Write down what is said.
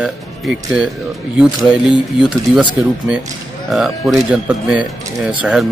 एक youth rally, youth दिवस के रूप में पूरे जनपद में, शहर में।